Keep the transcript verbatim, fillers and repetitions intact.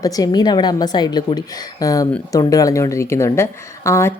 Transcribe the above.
അപ്പോൾ ചെമ്മീൻ അവിടെ അമ്മ സൈഡിൽ കൂടി തൊണ്ട് കളഞ്ഞുകൊണ്ടിരിക്കുന്നുണ്ട്. ആ.